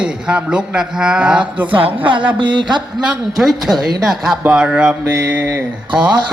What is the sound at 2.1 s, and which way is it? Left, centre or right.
A man's voice, right.